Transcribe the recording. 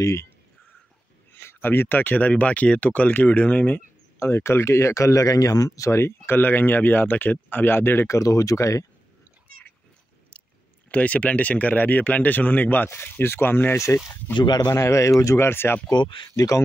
अभी इतना खेत अभी बाकी है, तो कल के वीडियो में मैं कल लगाएंगे हम, सॉरी, कल लगाएंगे। अभी आधा खेत, अभी आधे एकड़ तो हो चुका है। तो ऐसे प्लांटेशन कर रहे हैं। अभी ये प्लांटेशन होने के बाद इसको हमने ऐसे जुगाड़ बनाया हुआ है, वो जुगाड़ से आपको दिखाऊंगा।